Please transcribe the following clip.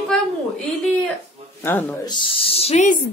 Пойму, или А ну. 6.